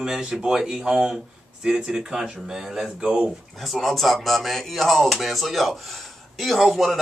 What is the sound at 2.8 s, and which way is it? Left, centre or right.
Speech, centre.